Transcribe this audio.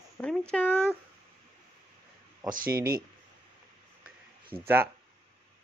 まゆみちゃん。お尻、膝。